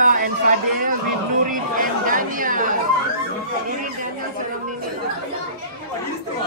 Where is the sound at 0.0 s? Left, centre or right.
Right.